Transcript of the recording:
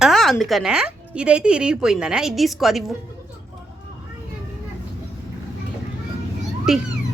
అందుకనే ఇదైతే ఇరిగిపోయిందనే. ఇది తీసుకో, అది ఇవ్వు. టీ.